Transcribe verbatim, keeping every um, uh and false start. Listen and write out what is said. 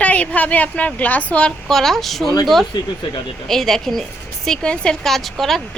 এভাবে আপনার glass work করা সুন্দর। এই দেখেন সিকোয়েন্সের কাজ করা।